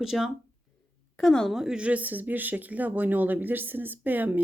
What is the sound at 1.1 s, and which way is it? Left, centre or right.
Speech, centre.